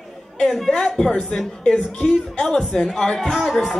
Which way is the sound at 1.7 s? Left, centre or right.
Centre.